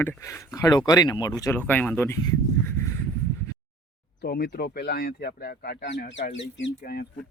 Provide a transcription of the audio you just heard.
ખાડો કરીને મળું. ચલો, કાંઈ વાંધો નહીં. તો મિત્રો, પહેલાં અહીંયાથી આપણે આ કાંટાને હટાડી લઈ, કેમ કે અહીંયા.